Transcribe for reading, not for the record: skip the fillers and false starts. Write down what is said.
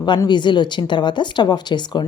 1 whistle వచ్చిన తర్వాత stove off చేసుకోండి.